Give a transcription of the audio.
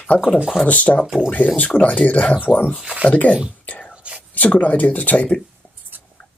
I've got quite a stout board here, and it's a good idea to have one. And again, it's a good idea to tape it.